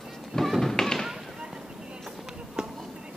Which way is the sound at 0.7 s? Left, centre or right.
Centre.